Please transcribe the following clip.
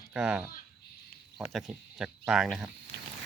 ก็ เพาะจากฟางนะครับ